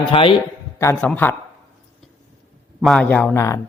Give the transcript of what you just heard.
ใช้การสัมผัส มายาวนาน